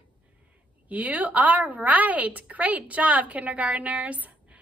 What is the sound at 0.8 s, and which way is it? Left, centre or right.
A woman's voice, right.